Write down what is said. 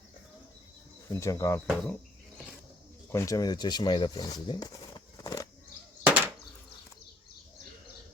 కొంచెం కార్న్ఫ్లోరు, కొంచెం ఇది వచ్చేసి మైదా ఫ్రెండ్స్. ఇది.